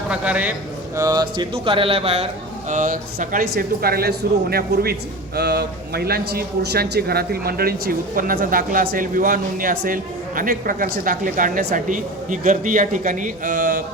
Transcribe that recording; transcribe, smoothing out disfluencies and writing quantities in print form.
प्रकारे सेतू कार्यालयाबाहेर सकाळी सेतू कार्यालय सुरू होण्यापूर्वीच महिलांची, पुरुषांची, घरातील मंडळींची उत्पन्नाचा दाखला असेल, विवाह नोंदणी असेल, अनेक प्रकारचे दाखले काढण्यासाठी ही गर्दी या ठिकाणी.